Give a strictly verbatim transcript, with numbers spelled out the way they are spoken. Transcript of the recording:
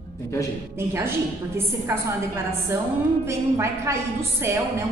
Tem que agir. Tem que agir, porque se você ficar só na declaração, não vem, não vai cair do céu, né?